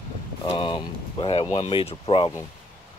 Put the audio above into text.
But I had one major problem.